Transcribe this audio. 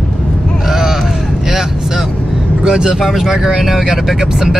Yeah, so we're going to the farmer's market right now. We gotta pick up some